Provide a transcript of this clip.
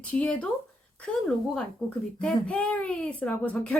뒤에도 큰 로고가 있고 그 밑에 Paris라고 적혀.